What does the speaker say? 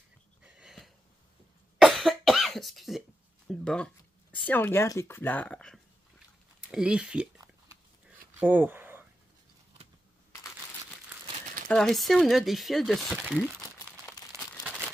Excusez. Bon, si on regarde les couleurs, les fils. Oh! Alors ici, on a des fils de surplus.